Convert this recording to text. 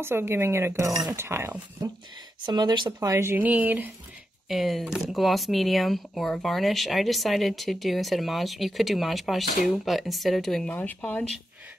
Also giving it a go on a tile. Some other supplies you need is gloss medium or varnish. I decided to do, instead of Mod, you could do Mod Podge too, but instead of doing Mod Podge,